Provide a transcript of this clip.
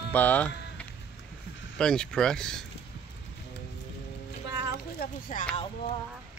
Bar, bench press. บ่าวคุยกับผู้สาวบ่